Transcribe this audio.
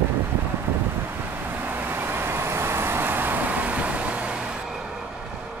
(no speech)